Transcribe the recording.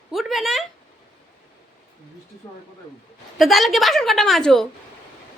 উঠবে না? বৃষ্টির সময় কোথায় উঠবে? তা তাহলে কি বাসন কটা মাজো?